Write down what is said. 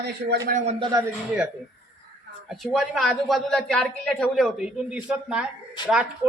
शिवाजी महाराज वंदना दिली जाते. शिवाजी महाराज आजूबाजूला चार किल्ले ठेवले होते, इथून दिसत नाही. राजकोट.